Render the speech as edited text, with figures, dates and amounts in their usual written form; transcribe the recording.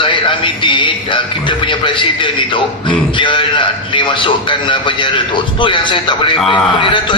Zahid Hamidi, kita punya presiden itu, dia nak dimasukkan penjara tu. Tu yang saya tak boleh. Boleh Datuk.